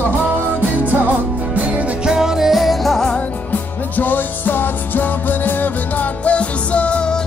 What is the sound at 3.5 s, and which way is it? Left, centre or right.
Music, left.